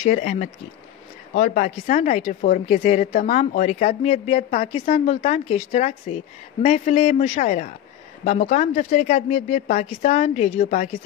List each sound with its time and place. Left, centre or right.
0.0 s speech: left